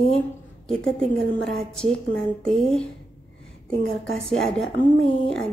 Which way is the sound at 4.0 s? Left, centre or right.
Centre.